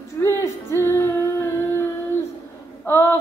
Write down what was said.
Drifters. Off.